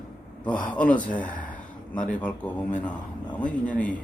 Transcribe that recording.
또 어느새 날이 밝고 보면은 너무 인연이.